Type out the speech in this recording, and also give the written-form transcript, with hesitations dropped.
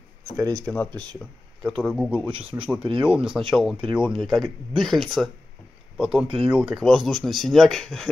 С корейской надписью, которую Google очень смешно перевел. Мне сначала он перевел мне как дыхальце, потом перевел как воздушный синяк.